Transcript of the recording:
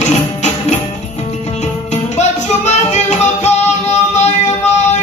بچو من دل بکانم.